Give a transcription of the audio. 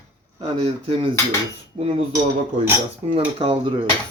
Her yeri temizliyoruz. Bunu buzdolaba koyacağız. Bunları kaldırıyoruz.